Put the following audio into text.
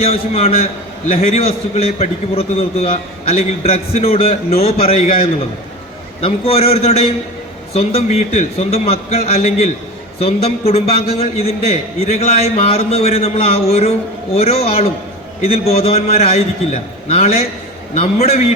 അത്യാവശ്യമാണ് ലഹരി വസ്തുക്കളെ പടിക്ക് പുറത്ത് നിർത്തുക, അല്ലെങ്കിൽ ഡ്രഗ്സിനോട് നോ പറയുക എന്നുള്ളത്. നമുക്ക് ഓരോരുത്തരുടെയും സ്വന്തം വീട്ടിൽ സ്വന്തം മക്കൾ അല്ലെങ്കിൽ സ്വന്തം കുടുംബാംഗങ്ങൾ ഇതിൻ്റെ ഇരകളായി മാറുന്നവരെ നമ്മൾ ആ ഓരോ ഓരോ ആളും ഇതിൽ ബോധവാന്മാരായിരിക്കില്ല. നാളെ നമ്മുടെ വീട്ടിൽ.